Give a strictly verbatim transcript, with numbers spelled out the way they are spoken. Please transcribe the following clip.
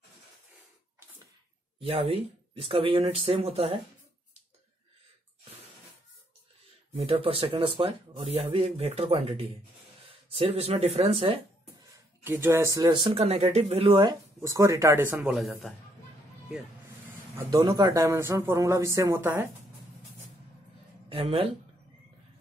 यह भी, इसका भी यूनिट सेम होता है, मीटर पर सेकंड स्क्वायर, और यह भी एक वेक्टर क्वांटिटी है। सिर्फ इसमें डिफरेंस है कि जो एक्सेलरेशन का नेगेटिव वैल्यू है उसको रिटार्डेशन बोला जाता है, ठीक है। और दोनों का डायमेंशनल फॉर्मूला भी सेम होता है, एम एल।